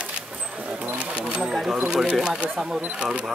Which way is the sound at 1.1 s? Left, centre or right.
Centre.